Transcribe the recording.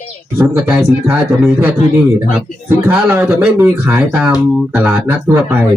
ศูนย์กระจายสินค้าจะมีแค่ที่นี่นะครับ สินค้าเราจะไม่มีขายตามตลาดนัดทั่วไป